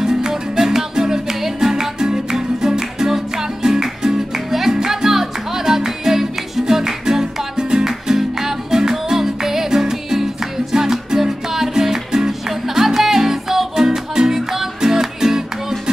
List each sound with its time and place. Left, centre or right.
0.0 s music: centre
4.5 s music: centre